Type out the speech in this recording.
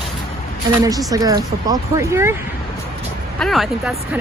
And then there's just like a football court here. I don't know, I think that's kind